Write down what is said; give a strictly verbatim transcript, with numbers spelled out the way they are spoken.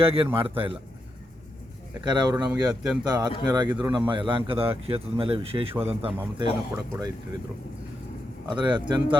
ಏನು ಮಾಡ್ತಾ ಇಲ್ಲ. ಯಾಕಂದರೆ ಅವರು ನಮಗೆ ಅತ್ಯಂತ ಆತ್ಮೀಯರಾಗಿದ್ದರು. ನಮ್ಮ ಯಲಹಂಕದ ಕ್ಷೇತ್ರದ ಮೇಲೆ ವಿಶೇಷವಾದಂಥ ಮಮತೆಯನ್ನು ಕೂಡ ಕೂಡ ಇಟ್ಕೊಂಡಿದ್ರು. ಆದರೆ ಅತ್ಯಂತ.